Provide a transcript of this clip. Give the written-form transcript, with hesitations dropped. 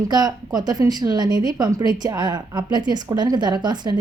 ఇంకా కొత్త పెన్షన్లు అనేది పంపిణీ అప్లై చేసుకోవడానికి దరఖాస్తులు అనేది.